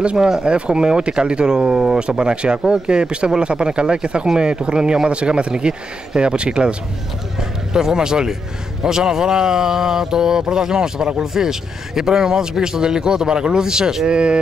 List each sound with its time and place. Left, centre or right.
0.2 s speech: right
2.0 s speech: right
7.3 s a man's voice: right
14.1 s speech: right